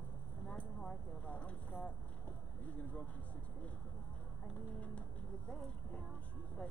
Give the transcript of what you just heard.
Imagine how I feel about him. He's got. Maybe he's gonna grow up to be 6'4" or something. I mean, you would think, but.